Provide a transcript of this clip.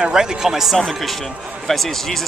I rightly call myself a Christian if I say it's Jesus?